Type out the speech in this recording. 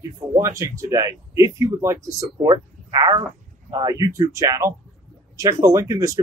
Thank you for watching today. If you would like to support our YouTube channel, check the link in the description.